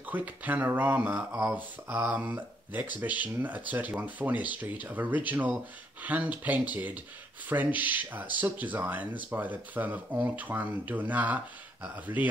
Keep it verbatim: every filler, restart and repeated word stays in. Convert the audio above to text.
Quick panorama of um, the exhibition at thirty-one Fournier Street of original hand-painted French uh, silk designs by the firm of Antoine Daunat uh, of Lyon.